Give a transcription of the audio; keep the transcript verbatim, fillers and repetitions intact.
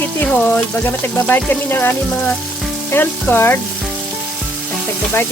City Hall, bagamat nagbabayad kami ng aming mga health card, at nagbabayad.